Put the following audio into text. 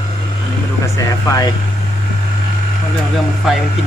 อันนี้มาดูกระแสไฟ เรื่องมันไฟมันกิน